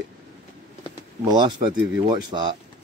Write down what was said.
My last video, if you watched that,